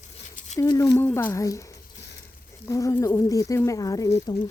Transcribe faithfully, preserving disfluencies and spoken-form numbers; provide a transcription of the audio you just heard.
Ito yung lumang bahay. Siguro noon dito yung may-ari nitong.